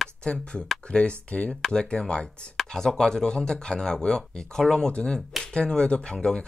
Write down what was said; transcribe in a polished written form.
스탬프, 그레이스케일, 블랙 앤 화이트 5가지로 선택 가능하고요. 이 컬러 모드는 스캔 후에도 변경이